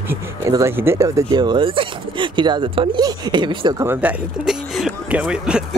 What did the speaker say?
It looks like he did know what the deal was. 2020, and we still coming back. Can't wait.